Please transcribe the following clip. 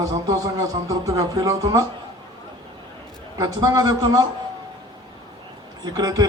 సంతోషంగా సంతృప్తిగా ఫీల్ అవుతున్నా. ఖచ్చితంగా చెప్తున్నా, ఎక్కడైతే.